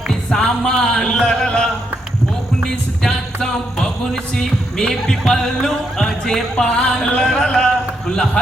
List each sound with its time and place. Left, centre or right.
0.1 s music: centre